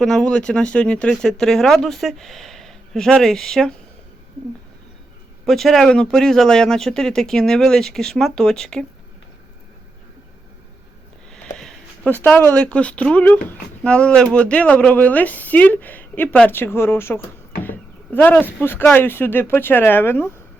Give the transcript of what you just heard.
На вулиці на сьогодні 33 градуси, жарище. Почеревину порізала я на 4 такі невеличкі шматочки. Поставили каструлю, налили води, лавровий лист, сіль і перчик горошок. Зараз спускаю сюди почеревину.